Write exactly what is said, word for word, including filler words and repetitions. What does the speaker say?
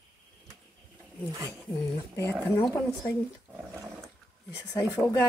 Não vai, não aperta não, pra não sair muito. Deixa sair folgado.